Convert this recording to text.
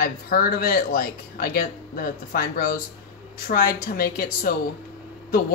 I've heard of it, like, I get that the Fine Bros tried to make it so the